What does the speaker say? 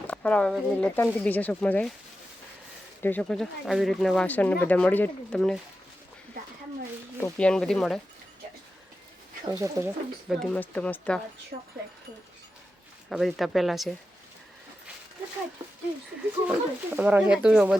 હાલો, હવે અમે લેતા નથી, બીજા શોપમાં જાય. જોઈ શકો છો, આવી રીતના વાસણ ને બધા મળી જાય તમને, ટોપિયાને બધી મળે. જોઈ શકો છો, બધી મસ્ત મસ્ત. આ બધી તપેલા છે. અમારો હેતુ જો.